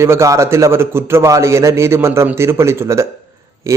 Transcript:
விவகாரத்தில் அவர் குற்றவாளி என நீதிமன்றம் தீர்ப்பளித்துள்ளது.